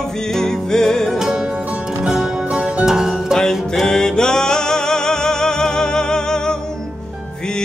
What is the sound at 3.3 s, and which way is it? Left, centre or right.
Music, centre.